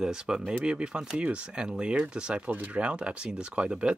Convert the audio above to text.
This, but maybe it'd be fun to use. And Lier, Disciple of the Drowned, I've seen this quite a bit.